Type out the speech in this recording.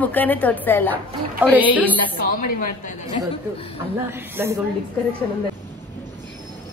ಮುಖನೇ ತೋರ್ಸ್ತಾ ಇಲ್ಲ. ಅವ್ರ ಇಲ್ಲ, ಕಾಮಿಡಿ ಮಾಡ್ತಾ ಇದ್ದಾಳೆ. ಗೊತ್ತು ಅಲ್ಲ, ನನಗೆ ಒಂದು ಲಿಪ್ ಕರೆಕ್ಷನ್.